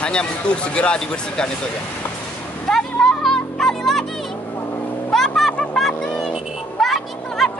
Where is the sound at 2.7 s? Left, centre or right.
Centre.